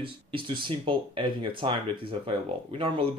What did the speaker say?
Is to simple having a time that is available. We normally